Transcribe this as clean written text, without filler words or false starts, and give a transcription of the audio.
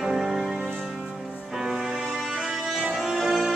(no speech)